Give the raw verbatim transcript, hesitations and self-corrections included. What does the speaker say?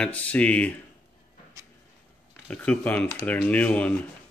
See a coupon for their new one.